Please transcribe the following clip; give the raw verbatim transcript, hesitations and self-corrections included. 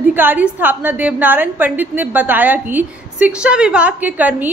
अधिकारी स्थापना देवनारायण पंडित ने बताया कि शिक्षा विभाग के कर्मी।